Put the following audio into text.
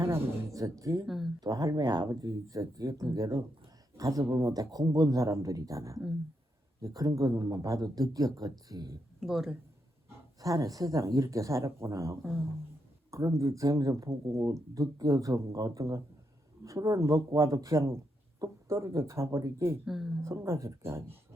할아버지 있었지. 또 할머니 아버지 있었지. 그게로 가서 보면 다 공부한 사람들이잖아. 그런 거는 뭐 봐도 느꼈겠지. 뭐를? 산에 세상 이렇게 살았구나 하고. 그런데 재미서 보고 느껴서인가 어떤가 술을 먹고 와도 그냥 뚝 떨어져 자버리지. 성가스럽게 안 했어.